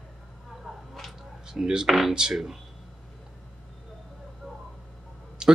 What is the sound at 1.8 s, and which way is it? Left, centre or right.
Speech, centre.